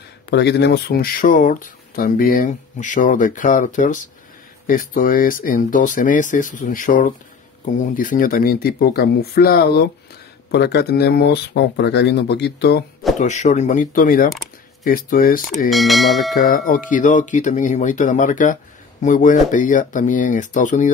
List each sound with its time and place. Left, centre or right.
0.3 s speech: left
13.2 s speech: left
15.7 s speech: centre
16.3 s speech: left